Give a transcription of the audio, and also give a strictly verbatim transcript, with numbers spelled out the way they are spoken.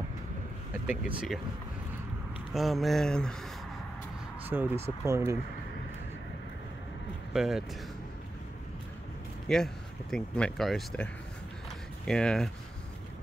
I think it's here. Oh man, so disappointed. But yeah, I think my car is there. Yeah.